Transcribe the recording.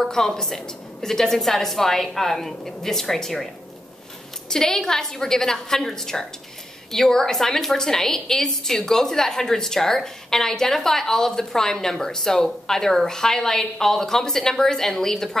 Composite, because it doesn't satisfy this criteria. Today in class you were given a hundreds chart. Your assignment for tonight is to go through that hundreds chart and identify all of the prime numbers. So either highlight all the composite numbers and leave the prime